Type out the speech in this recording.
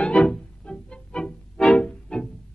(no speech)